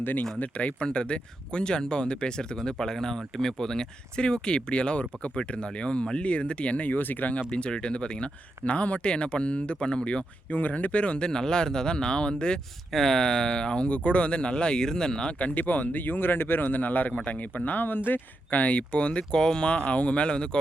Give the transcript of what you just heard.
வந்து நீங்கள் வந்து ட்ரை பண்ணுறது கொஞ்சம் அன்பாக வந்து பேசுகிறதுக்கு வந்து பழகுனா மட்டுமே போதுங்க. சரி ஓகே, இப்படியெல்லாம் ஒரு பக்கம் போயிட்டு இருந்தாலையும் மல்லி இருந்துட்டு என்ன யோசிக்கிறாங்க அப்படின்னு சொல்லிட்டு வந்து பார்த்தீங்கன்னா, நான் மட்டும் என்ன பண்ண முடியும், இவங்க ரெண்டு பேரும் வந்து நல்லா இருந்தால் தான் நான் வந்து அவங்க கூட வந்து நல்லா இருந்தேன்னா கண்டிப்பாக வந்து இவங்க ரெண்டு பேரும் வந்து நல்லா இருக்க மாட்டாங்க. இப்போ நான் வந்து இப்போ வந்து கோவமாக அவங்க மேலே வந்து.